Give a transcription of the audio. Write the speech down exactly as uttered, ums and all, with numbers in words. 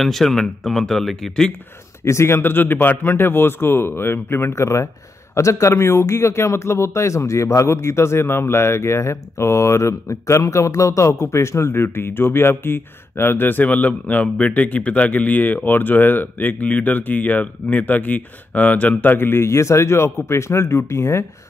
Pension मंत्रालय की, ठीक। इसी के अंदर जो डिपार्टमेंट है वो इसको इम्प्लीमेंट कर रहा है। अच्छा, कर्मयोगी का क्या मतलब होता है समझिए। भागवत गीता से नाम लाया गया है और कर्म का मतलब होता है ऑक्यूपेशनल ड्यूटी, जो भी आपकी जैसे मतलब बेटे की पिता के लिए और जो है एक लीडर की या नेता की जनता के लिए, ये सारी जो ऑक्यूपेशनल ड्यूटी हैं।